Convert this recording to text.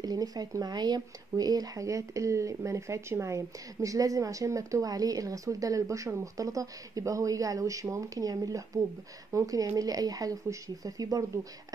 اللي نفعت معايا وإيه الحاجات اللي ما نفعتش معايا. مش لازم عشان مكتوب عليه الغسول ده للبشره المختلطة يبقى هو يجي على وشي، ما ممكن يعمل لي حبوب، ممكن يعمل لي اي حاجة في وشي. ففي برضو.